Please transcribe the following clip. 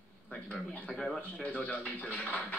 Thank you very much. Thank you very much. Cheers. No doubt you two are going to.